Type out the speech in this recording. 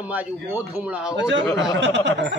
اڄ او دھومڑا، او دھومڑا۔